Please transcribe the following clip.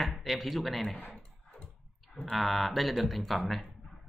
Để em thí dụ cái này này. Đây là đường thành phẩm này.